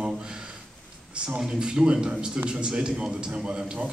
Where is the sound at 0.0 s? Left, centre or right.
Right.